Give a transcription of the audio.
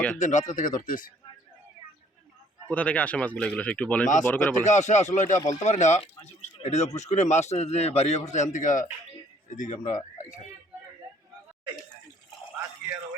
দিন রাত্রে থেকে ধরতেছি। কোথা থেকে আসে মাছগুলো এগুলো একটু বলেন, একটু বড় করে বলেন। মাছ কোত্থেকে আসে আসলে এটা বলতে পারি না। এটা যে পুষ্করিণী মাছ যে বাড়িয়ে পড়ছে এখান থেকে এদিকে আমরা আইসা।